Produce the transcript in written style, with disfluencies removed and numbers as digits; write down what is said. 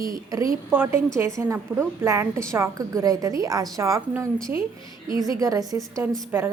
ఈ రీపాటింగ్ చేసినప్పుడు plant shock గురవుతుంది. ఆ షాక్ నుంచి ఈజీగా రెసిస్టెన్స్.